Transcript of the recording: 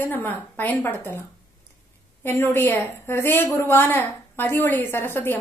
நம்ம பயன்படுத்தலாம். என்னுடைய ஹிருதய குருவான மதியொளி சரஸ்வதி.